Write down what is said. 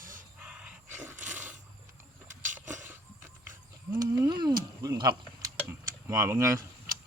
วิ่งครับ มาเป็นไง